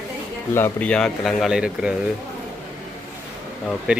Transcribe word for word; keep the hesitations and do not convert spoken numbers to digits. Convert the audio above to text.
ஃபுல்லாக அப்படியா கிழங்கால இருக்கிறது. பெரிய.